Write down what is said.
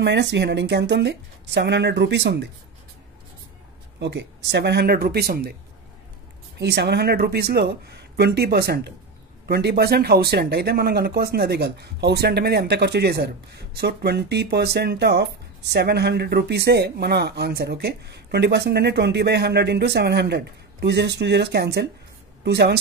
Minus 300 ఇంకెంత ఉంది? 700 rupees ఉంది. ఓకే, 700 రూపీస్ ఉంది. ఈ 700 రూపీస్లో 20% హౌస్ రెంట్ అయితే మనం కనుక్కోవాల్సింది అదే కాదు, హౌస్ రెంట్ మీద ఎంత ఖర్చు చేశారు. సో 20% ఆఫ్ 700 రూపీసే మన ఆన్సర్. ఓకే, 20% అంటే 20 by 100 into 700, 2 zeros 2 zeros cancel, 2 7.